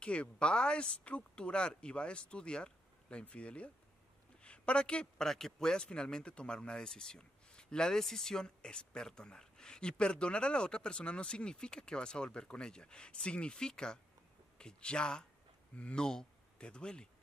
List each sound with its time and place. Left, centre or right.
0.0 s speech: left
4.4 s a sound: left
5.2 s speech: centre; by 16.0 s left
16.0 s speech: centre